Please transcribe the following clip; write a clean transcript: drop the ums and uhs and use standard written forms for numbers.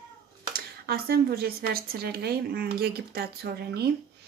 Ասեմ, որ ես վերցրել էի եգիպտացորենի։